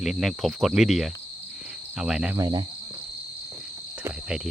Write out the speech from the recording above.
ลิ้นผมกดไม่ดีอะ เอาใหม่นะใหม่นะ ถอยไปที